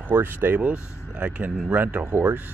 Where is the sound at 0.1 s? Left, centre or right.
Right.